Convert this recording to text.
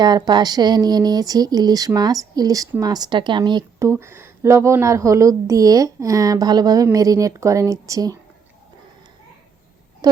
আর পাশে নিয়ে নিয়েছি ইলিশ মাছ। ইলিশ মাছটাকে আমি একটু লবণ আর হলুদ দিয়ে ভালোভাবে মেরিনেট করে নিচ্ছি। তো।